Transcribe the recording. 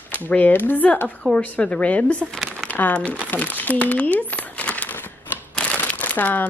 Ribs, of course, for the ribs. Some cheese, some